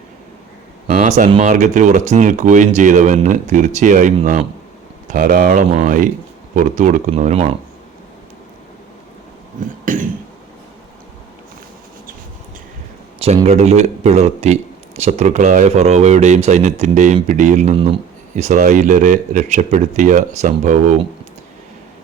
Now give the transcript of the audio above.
ആ സന്മാർഗത്തിൽ ഉറച്ചു നിൽക്കുകയും ചെയ്തവന് തീർച്ചയായും നാം ധാരാളമായി പുറത്തു കൊടുക്കുന്നവനുമാണ്. ചെങ്കടൽ പിളർത്തി ശത്രുക്കളായ ഫറോവയുടെയും സൈന്യത്തിന്റെയും പിടിയിൽ നിന്നും ഇസ്രായേലരെ രക്ഷപ്പെടുത്തിയ സംഭവവും.